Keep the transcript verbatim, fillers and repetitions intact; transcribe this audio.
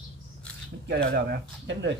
มันเกี่ยวแล้วๆไหมฉันเลย